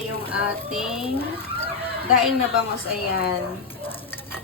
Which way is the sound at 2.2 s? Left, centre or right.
Centre.